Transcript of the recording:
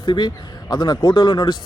ಅದನ್ನು ಕೋರ್ಟಲ್ಲೂ.